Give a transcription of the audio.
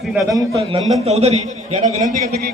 श्री नंदन चौधरी यांना विनंती करते की.